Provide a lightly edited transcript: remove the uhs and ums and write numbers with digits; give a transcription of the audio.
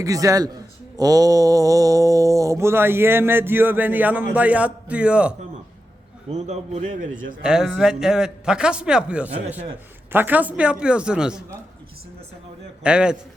Güzel. Oo, bu da yeme diyor beni, yanımda yat diyor. Tamam. Bunu da buraya vereceğiz. Evet. Takas mı yapıyorsunuz? Evet. Takas mı yapıyorsunuz? Buradan ikisini de sen oraya koy. Evet.